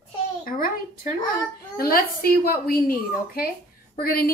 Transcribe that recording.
All right, turn around and let's see what we need, okay? We're going to need